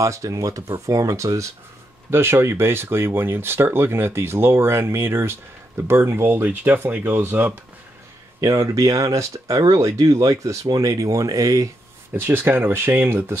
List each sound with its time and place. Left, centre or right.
0.0 s speech: right
8.4 s speech: right
12.1 s speech: right